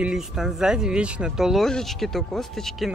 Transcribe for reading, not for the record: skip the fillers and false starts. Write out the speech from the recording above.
Там сзади вечно то ложечки, то косточки.